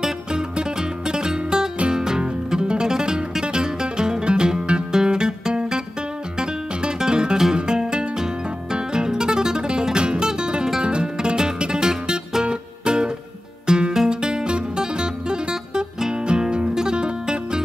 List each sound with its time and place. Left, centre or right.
0.0 s music: right